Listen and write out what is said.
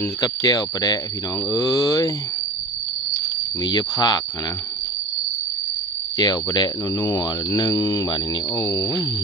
กับแจ่วปลาแดะพี่น้องเอ้ย มีเยอะภาคนะ แจ่วปลาแดะนัวๆ นึ่งบาดนี้ โอ้ย